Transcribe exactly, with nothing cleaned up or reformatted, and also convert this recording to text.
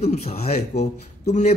तुम सहायक हो। तुमने।